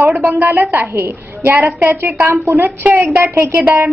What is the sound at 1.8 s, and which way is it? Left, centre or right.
Speech, right.